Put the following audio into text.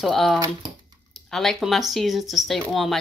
So I like for my seasons to stay on my